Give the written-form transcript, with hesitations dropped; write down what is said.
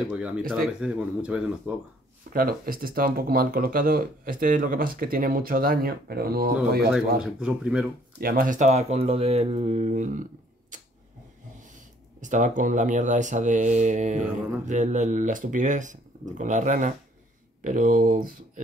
Porque la mitad de las veces, bueno, muchas veces no actuaba. Claro, este estaba un poco mal colocado. Este lo que pasa es que tiene mucho daño, pero no ha podido No, lo que pasa es que cuando actuar. Se puso primero, Y además estaba con lo del. Estaba con la mierda esa de, La rana, sí. De la estupidez, con la rana. Pero.